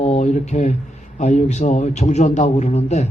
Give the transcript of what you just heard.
이렇게 여기서 정주한다고 그러는데.